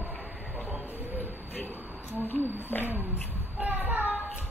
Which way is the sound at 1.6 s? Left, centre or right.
Right.